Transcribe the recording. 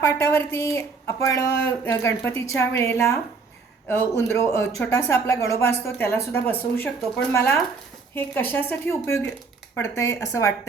पाटावरती आपण गणपतीच्या वेळेला छोटासा आपला गणोबा असतो त्यालासुद्धा बसवू शकतो. पण मला हे कशासाठी उपयोगी पडतंय असं वाटतं.